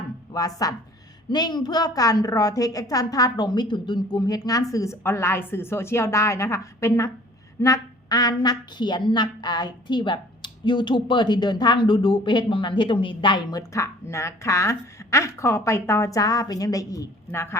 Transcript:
ว่าสัตว์ นิ่งเพื่อการรอ take action ธาตุลมมิถุนตุลกุมเฮ็ดงานสื่อออนไลน์สื่อโซเชียลได้นะคะ เป็นนักอ่านนักเขียนนักที่แบบยูทูบเบอร์ที่เดินทางดูๆไปเฮ็ดหมองนั้นเฮ็ดตรงนี้ได้หมดค่ะนะคะอ่ะขอไปต่อจ้าเป็นยังไงอีกนะคะ